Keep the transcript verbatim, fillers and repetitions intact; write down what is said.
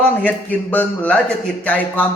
ลองเฮ็ดกินเบิงแล้วจะติดใจความ